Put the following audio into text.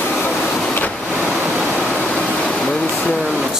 München.